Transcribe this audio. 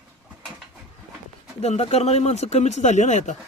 धंदा करणारी माणसं कमीच झाली ना आता.